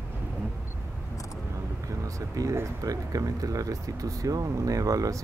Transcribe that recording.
Lo que uno se pide es prácticamente la restitución, una evaluación.